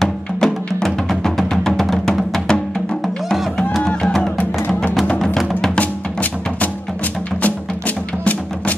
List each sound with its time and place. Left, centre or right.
0.0 s music: centre
4.4 s music: left